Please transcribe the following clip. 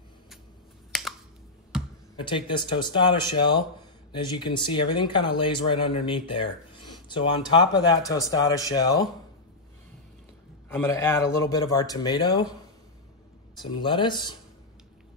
I take this tostada shell. As you can see, everything kind of lays right underneath there. So on top of that tostada shell, I'm gonna add a little bit of our tomato, some lettuce.